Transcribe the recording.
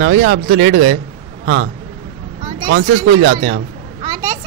भाई आप तो लेट गए। हाँ, कौन से स्कूल जाते हैं आप?